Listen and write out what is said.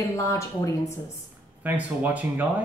Large audiences. Thanks for watching, guys.